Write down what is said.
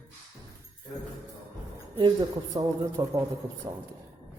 Ev də kupçalıdır, torpaq da kupçalıdır.